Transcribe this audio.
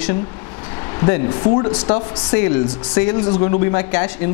Then food stuff sales. Sales is going to be my cash.